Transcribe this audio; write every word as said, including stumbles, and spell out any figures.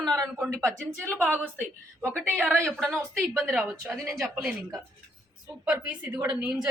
ఉన్నారనుకోండి, పద్దెనిమిది చీరలు బాగా వస్తాయి. ఒకటి అర ఎప్పుడైనా వస్తే ఇబ్బంది రావచ్చు, అది నేను చెప్పలేను. ఇంకా సూపర్ పీస్ ఇది కూడా. నీమ్.